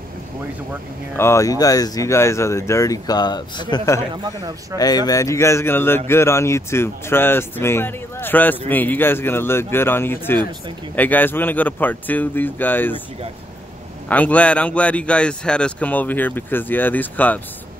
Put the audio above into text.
Employees are working here. Oh, you guys are the dirty cops. Okay, that's fine. I'm not gonna obstruct. Hey man, you guys are gonna look good on YouTube. Trust me. Trust me. You guys are gonna look good on YouTube. Thank you. Hey guys, we're gonna go to part 2. These guys. I'm glad you guys had us come over here because yeah, these cops.